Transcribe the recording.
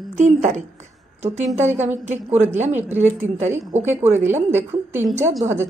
3 তারিখ। তো 3 তারিখ আমি ক্লিক করে দিলাম, এপ্রিলের 3 তারিখ, ওকে করে দিলাম। দেখুন 3/4/2000।